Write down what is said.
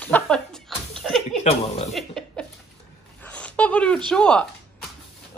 Det kan man väl. Varför har du gjort så?